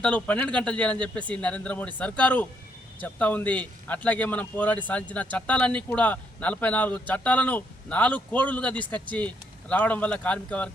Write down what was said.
గంటలు 12 గంటలు చేయాలని చెప్పేసి నరేంద్ర మోడీ సర్కారు చెప్తా ఉంది. అట్లాగే మనం పోరాడి సాధించిన చట్టాలన్నీ కూడా 44 చట్టాలను 4 కోడులుగా తీసుకొచ్చి రావడం వల్ల కార్మిక